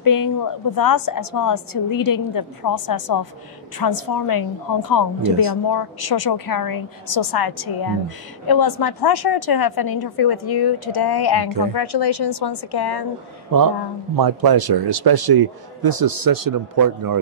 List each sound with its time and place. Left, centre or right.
0.0 s a woman's voice: left
11.4 s a woman's voice: right
11.7 s a woman's voice: left
14.1 s a man's voice: right